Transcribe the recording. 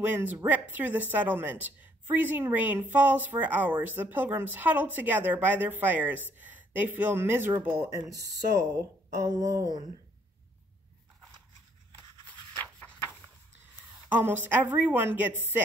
Winds rip through the settlement. Freezing rain falls for hours. The pilgrims huddle together by their fires. They feel miserable and so alone. Almost everyone gets sick.